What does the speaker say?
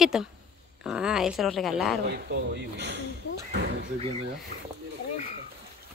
Ah, él se lo regalaron. Todo ahí. Estoy viendo ya.